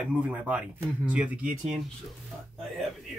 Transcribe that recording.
Moving my body. So you have the guillotine. So I have it here.